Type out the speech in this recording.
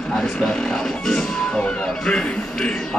I just spelled the cat once called.